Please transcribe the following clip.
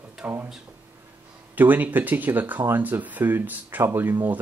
At times. Do any particular kinds of foods trouble you more